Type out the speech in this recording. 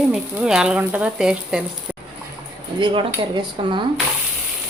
మీకు ఎలాగుంటుందో టేస్ట్ తెలుస్తుంది. ఇది కూడా పెరిగేసుకుందాం.